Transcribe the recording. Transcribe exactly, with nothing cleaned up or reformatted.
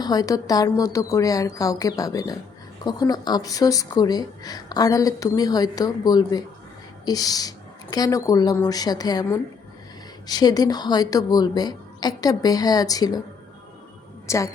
হয়তো তার মতো করে আর কাউকে পাবে না। কখনো আফসোস করে আড়ালে তুমি হয়তো বলবে, ইস, কেন করলাম ওর সাথে এমন। সেদিন হয়তো বলবে, একটা বেহায়া ছিল যাকে।